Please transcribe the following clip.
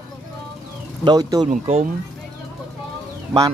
ដោយទូលបង្គំបាន។